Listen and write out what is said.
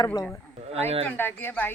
Blog. ഉണ്ടാക്കിയ.